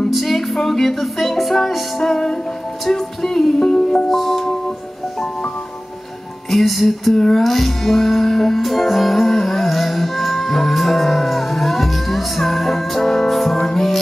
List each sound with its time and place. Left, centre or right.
0.1 s music: centre
6.5 s music: centre
7.2 s music: centre